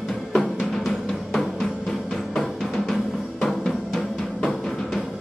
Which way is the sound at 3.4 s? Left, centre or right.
Centre.